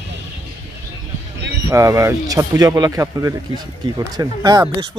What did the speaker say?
ছট পূজা উপলক্ষে আপনাদের কি কি করছেন? হ্যাঁ, বৃহস্পতি।